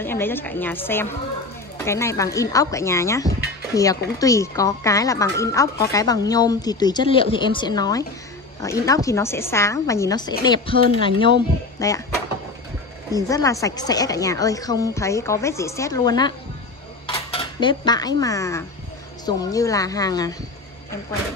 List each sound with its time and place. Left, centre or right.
0.0 s speech: centre
13.1 s speech: centre
17.0 s cutlery: centre
19.2 s speech: centre